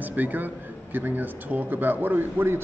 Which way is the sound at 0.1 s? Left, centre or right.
Right.